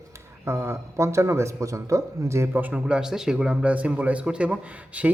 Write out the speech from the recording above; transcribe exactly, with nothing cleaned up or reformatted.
পঞ্চান্ন ব্যাচ পর্যন্ত যে প্রশ্নগুলো আসছে সেগুলো আমরা সিম্বলাইজ করছি এবং সেই।